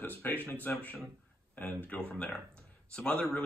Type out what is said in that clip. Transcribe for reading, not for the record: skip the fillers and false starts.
Participation exemption and go from there. Some other really